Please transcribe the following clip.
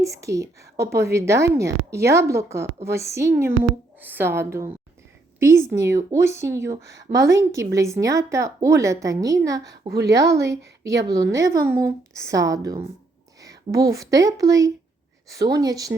Оповідання "Яблука в осінньому саду". Пізньою осінню маленькі близнята Оля та Ніна гуляли в яблуневому саду. Був теплий сонячний.